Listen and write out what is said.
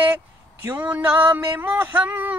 क्यों नाम मोहम्मद।